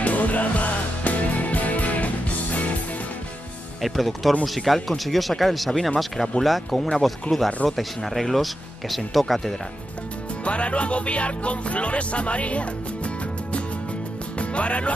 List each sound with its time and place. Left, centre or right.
0.0 s music: left
3.8 s speech: centre
5.7 s speech: centre
10.4 s music: left